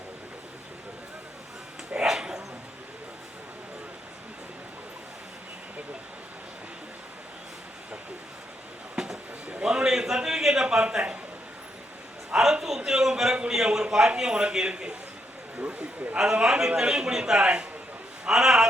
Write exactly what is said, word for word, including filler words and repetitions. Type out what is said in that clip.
உன்னுடைய சர்டிபிகேட்டை பார்த்தேன். அரசு உத்தியோகம் பெறக்கூடிய ஒரு பாக்கியம் உனக்கு இருக்கு. அதை வாங்கி தெளிவு பண்ணி தரேன். ஆனா.